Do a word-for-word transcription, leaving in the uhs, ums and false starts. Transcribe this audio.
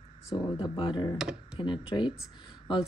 so all the butter penetrates. Also.